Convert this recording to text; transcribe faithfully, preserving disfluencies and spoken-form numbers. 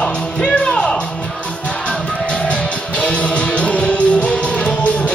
Hero！